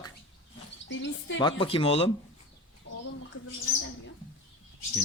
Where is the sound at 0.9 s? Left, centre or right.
Left.